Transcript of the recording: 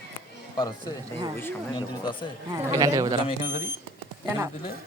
পার হচ্ছে? নিয়ন্ত্রিত আছে? এখান থেকে আমি এখানে ধরি, এখানে দিলে।